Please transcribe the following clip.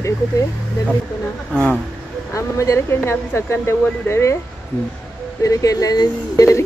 Kutee namni kana amma jara keenyaafis akkan dawwalu dhabee jara keenya.